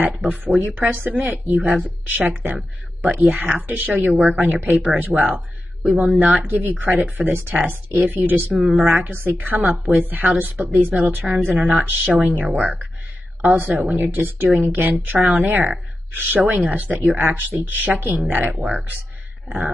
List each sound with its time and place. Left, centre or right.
0.3 s speech: right
5.8 s speech: centre
6.1 s speech: right
18.5 s speech: centre